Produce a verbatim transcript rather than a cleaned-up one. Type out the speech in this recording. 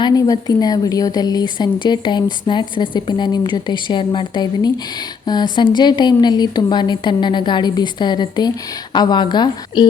ನಾನಿವತ್ತಿನ ವಿಡಿಯೋದಲ್ಲಿ ಸಂಜೆ time snacks ರೆಸಿಪಿನ ನಿಮ್ಮ ಜೊತೆ ಶೇರ್ ಮಾಡ್ತಾ ಇದ್ದೀನಿ. ಸಂಜೆ ಟೈಮ್ನಲ್ಲಿ ತುಂಬಾ ತಣ್ಣನ ಗಾಳಿ ಬೀಸ್ತಾ ಇರುತ್ತೆ. ಆವಾಗ.